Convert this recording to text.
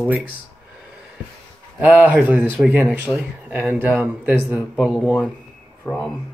Weeks. Hopefully this weekend, actually. And there's the bottle of wine from